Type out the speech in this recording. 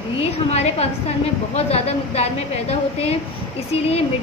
ये हमारे पाकिस्तान में बहुत ज़्यादा मिकदार में पैदा होते हैं, इसीलिए।